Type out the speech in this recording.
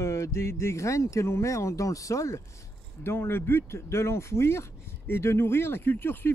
Des graines que l'on met dans le sol dans le but de l'enfouir et de nourrir la culture suivante.